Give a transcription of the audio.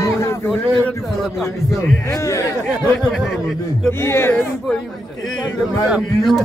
You have heard from himself, not from me. Yes. Mind you.